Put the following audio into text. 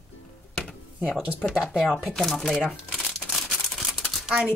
Yeah, we'll just put that there. I'll pick them up later. I need